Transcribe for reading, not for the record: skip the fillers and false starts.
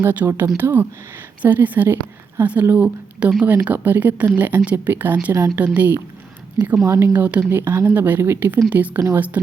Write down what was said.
చూడటంతో సరే సరే అసలు దొంగ వెనుక పరిగెత్తనులే అని చెప్పి కాంచన అంటుంది. ఇక మార్నింగ్ అవుతుంది. ఆనంద భైరవి టిఫిన్ తీసుకుని వస్తున్న.